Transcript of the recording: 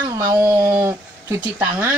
Mau cuci tangan.